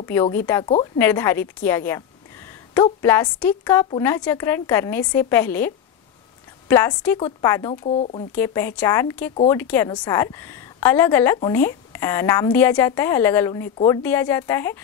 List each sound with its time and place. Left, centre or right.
0.0 s a woman's voice: centre
6.7 s a woman's voice: centre
7.8 s speech: left
8.4 s a woman's voice: centre